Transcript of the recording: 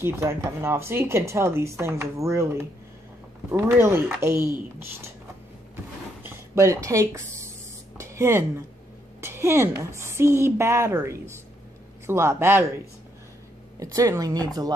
Keeps on coming off. So you can tell these things have really, really aged. But it takes 10 C batteries. It's a lot of batteries. It certainly needs a lot.